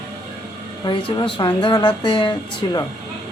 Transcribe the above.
হয়েছিল সন্ধ্যাবেলাতে ছিল।